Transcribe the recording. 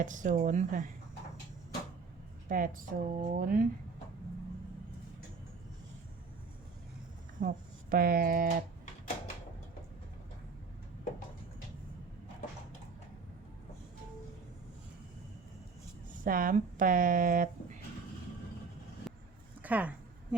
80ค่ะ 80 68 38ค่ะ